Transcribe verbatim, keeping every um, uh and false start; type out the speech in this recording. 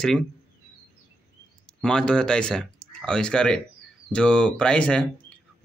मार्च दो हज़ार तेईस है और इसका रेट जो प्राइस है।